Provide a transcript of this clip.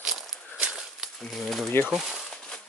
Un modelo viejo.